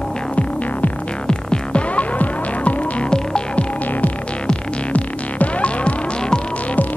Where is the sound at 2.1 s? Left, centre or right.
Left.